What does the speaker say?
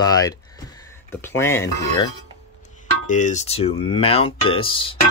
The plan here is to mount this.